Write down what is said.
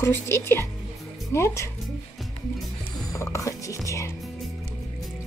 Грустите? Нет? Как хотите.